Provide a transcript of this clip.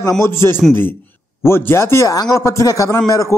నమోదు చేసింది. ఓ జాతీయ ఆంగ్ల పత్రిక కథనం మేరకు.